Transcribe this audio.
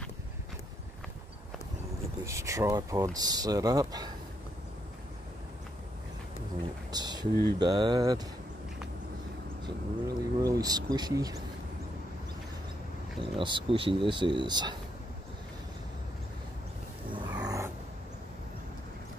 Get this tripod set up. Isn't too bad. Is it really, really squishy? Look how squishy this is. Alright.